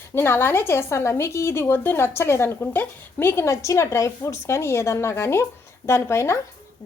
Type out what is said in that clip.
నేను అలానే చేస్తాను. మీకు ఇది వద్దు నచ్చలేదనుకుంటే మీకు నచ్చిన డ్రై ఫ్రూట్స్ కానీ ఏదన్నా కానీ దానిపైన.